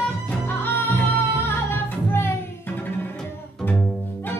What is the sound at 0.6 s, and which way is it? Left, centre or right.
Music, left.